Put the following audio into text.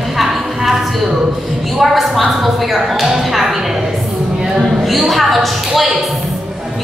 You have to. You are responsible for your own happiness. Yeah. You have a choice.